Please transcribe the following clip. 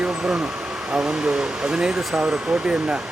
ಪ್ರತಿಯೊಬ್ಬರೂ ಆ ಒಂದು 15,000 ಕೋಟಿಯನ್ನು.